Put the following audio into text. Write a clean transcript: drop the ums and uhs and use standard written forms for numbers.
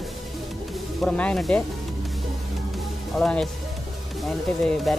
அப்புறம் மேக்னெட்டு, அவ்வளோதான் guys. Magnet இது பேரிங்.